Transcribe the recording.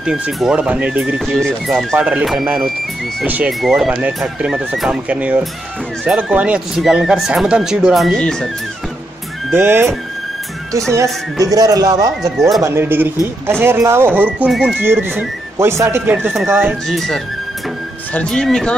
तुसी घोड़ बनने डिग्री की और पढ़ लिख मैन विषय घोड़ बनने फैक्ट्री में तुस काम करने और चलो कोई नहीं, तुसी गल कर सहमत हम चीडू राम जी। जी सर जी। दे तुसें इस डिग्री अलावा जो घोड़ बनने डिग्री की ऐसे अलावा होर कौन कौन की तुसें कोई सर्टिफिकेट तुसें का है? जी सर। सर जी मिका।